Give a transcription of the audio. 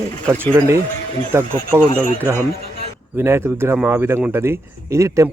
ఇక్కడ చూడండి ఎంత గొప్పగా ఉందో విగ్రహం, వినాయక విగ్రహం ఆ విధంగా ఉంటుంది. ఇది టెంపుల్.